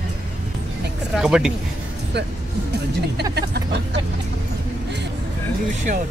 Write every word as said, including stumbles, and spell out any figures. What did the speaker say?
Kabaddi. Rajini. ஒரு விஷயம்.